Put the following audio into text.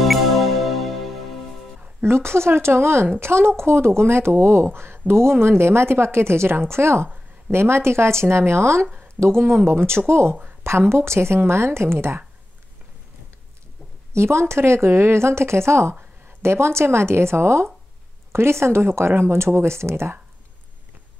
루프 설정은 켜놓고 녹음해도 녹음은 4마디밖에 되질 않고요. 4마디가 지나면 녹음은 멈추고 반복 재생만 됩니다. 2번 트랙을 선택해서 네 번째 마디에서 글리산도 효과를 한번 줘보겠습니다.